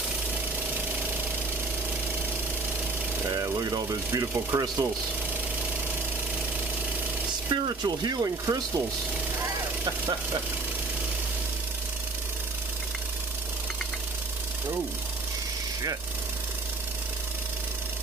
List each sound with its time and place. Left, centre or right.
3.3 s speech: right
7.4 s speech: right